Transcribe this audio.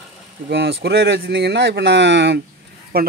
இப்போ ஸ்க்ரூ வச்சுருந்தீங்கன்னா இப்போ நான் பண்ணுற.